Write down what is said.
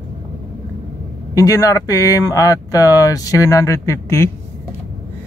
Engine RPM at 750.